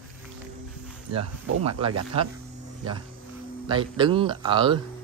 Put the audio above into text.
Dạ, bốn mặt là gạch hết. Dạ. Đây đứng ở.